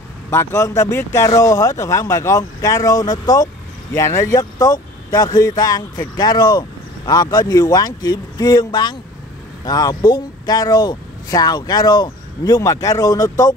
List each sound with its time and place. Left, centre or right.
0.3 s speech: centre